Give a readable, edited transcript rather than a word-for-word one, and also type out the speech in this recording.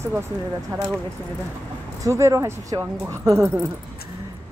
수가 없습니다. 잘하고 계십니다. 두 배로 하십시오, 왕복.